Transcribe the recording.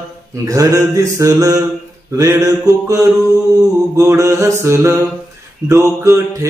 घर दिसलं, वेड कोकरू गोड हसलं, डोकं.